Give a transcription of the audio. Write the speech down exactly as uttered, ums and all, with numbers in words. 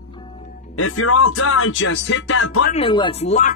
If you're all done, just hit that button and let's lock.